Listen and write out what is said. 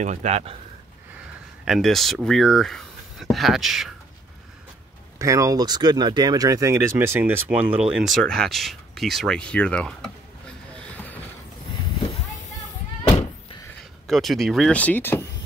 Like that. And this rear hatch panel looks good, not damaged or anything. It is missing this one little insert hatch piece right here though. Go to the rear seat.